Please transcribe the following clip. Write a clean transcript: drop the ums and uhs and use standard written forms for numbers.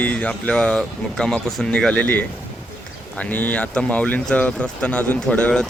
आपल्या मुक्कामापासून निघालेली आहे आणि आता माऊलींचं प्रस्थान अजून थोड्या वेळात.